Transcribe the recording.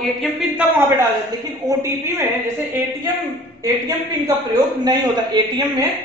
ATM pin तब वहां पे डाला जाता है, लेकिन ओटीपी में जैसे एटीएम पिन का प्रयोग नहीं होता। एटीएम में।